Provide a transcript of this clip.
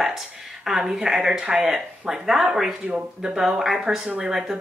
But you can either tie it like that, or you can do the bow. I personally like the